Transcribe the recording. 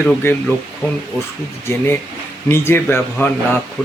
রোগের লক্ষণ ওষুধ জেনে নিজে ব্যবহার না করে।